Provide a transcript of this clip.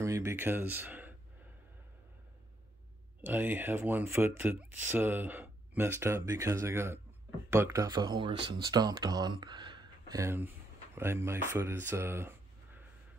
Me because I have one foot that's messed up because I got bucked off a horse and stomped on, and my foot is